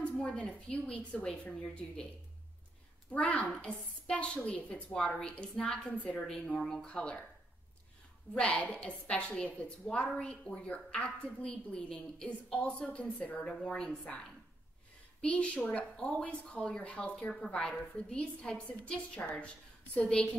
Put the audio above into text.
More than a few weeks away from your due date. Brown, especially if it's watery, is not considered a normal color. Red, especially if it's watery or you're actively bleeding, is also considered a warning sign. Be sure to always call your healthcare provider for these types of discharge so they can